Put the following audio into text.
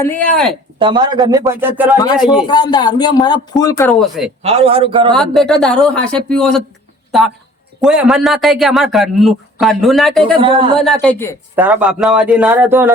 નહીં આવે. તમારા ઘરની પંચાયત કરવા નહીં મારા આવીએ. છોકરાને દારૂડિયા મારા ફૂલ કરવો છે. હારું હારું કરો. બાપ બેટો દારૂ હાશે પીવો છે. કોઈ અમાર ના કહે કે અમારા ઘરનું ના કહે કે ગામનું ના કહે કે. તારા બાપના વાદી ના રહેતો.